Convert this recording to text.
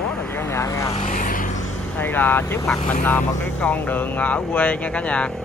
Rồi cả nhà nha. Đây là trước mặt mình là một cái con đường ở quê nha cả nhà.